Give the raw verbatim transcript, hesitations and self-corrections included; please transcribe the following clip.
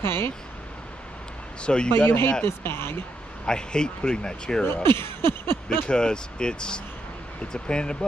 Okay. But So you gotta have, you hate this bag. I hate putting that chair up because it's, it's a pain in the butt.